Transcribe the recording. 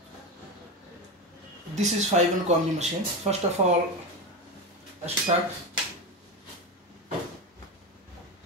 This is 5-1 combi machine. First of all, I start.